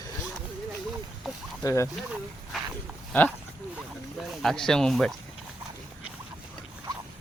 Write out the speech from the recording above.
हा, अक्षय मुंबई.